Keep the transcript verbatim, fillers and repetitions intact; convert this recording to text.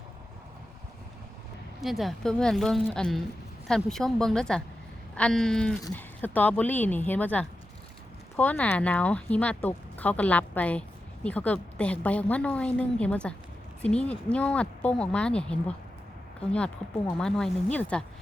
เนี่ยจ้ะเพื่อนๆเบิ่งอันท่านผู้ชมเบิ่งเด้อจ้ะ อันสตรอเบอรี่นี่เห็นบ่จ้ะ พอหน้าหนาวหิมะตกเขาก็หลับไป นี่เขาก็แตกใบออกมาหน่อยนึงเห็นบ่จ้ะสิมียอดโป่งออกมาเนี่ยเห็นบ่ เขายอดเขาโป่งออกมาหน่อยนึงนี่แหละจ้ะ